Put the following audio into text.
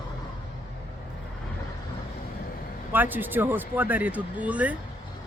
Бачу, що господарі тут були.